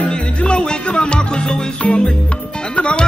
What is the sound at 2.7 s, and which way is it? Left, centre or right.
Music, left.